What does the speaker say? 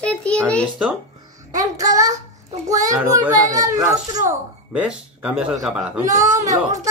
¿Has visto? En cada puedes Claro, puedes hacer volver al ras. otro. ¿Ves? Cambias el caparazón. No, me gusta.